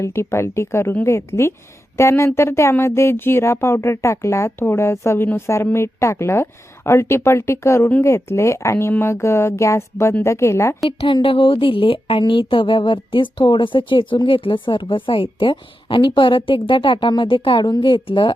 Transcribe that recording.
पलटी करून घेतली. त्यानंतर त्यामध्ये जिरा पावडर टाकला, थोडं चवीनुसार मीठ टाकलं, अलटीपलटी करून घेतले आणि मग गॅस बंद केला. थंड होऊ दिले आणि तव्यावरतीच थोडंसं चेचून घेतलं सर्व साहित्य आणि परत एकदा ताटामध्ये काढून घेतलं.